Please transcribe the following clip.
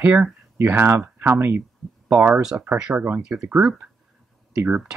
Here you have how many bars of pressure are going through the group